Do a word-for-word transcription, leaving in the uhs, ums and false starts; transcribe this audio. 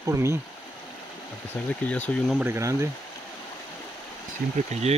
Por mí, a pesar de que ya soy un hombre grande, siempre que llego.